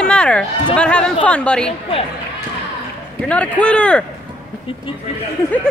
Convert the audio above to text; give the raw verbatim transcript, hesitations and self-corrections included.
Matter. It's about having fun, buddy. You're not a quitter.